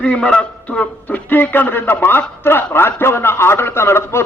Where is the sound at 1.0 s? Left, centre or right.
Left.